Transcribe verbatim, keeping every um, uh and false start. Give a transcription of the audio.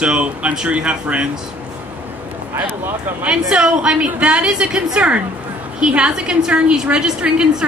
So I'm sure you have friends. I have a lock on my And so, I mean, that is a concern. He has a concern. He's registering concern.